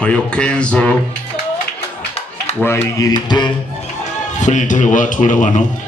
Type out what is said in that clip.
Oyo Kenzo wayingiridde, funa entebe watuula wano.